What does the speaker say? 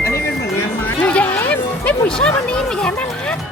อันนี้เป็นเหมือนงานไม้ หนูแย้มแม่ปุ๋ยชอบอันนี้หนูแย้มน่ารัก